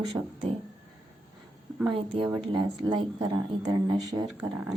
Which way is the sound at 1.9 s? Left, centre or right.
Right.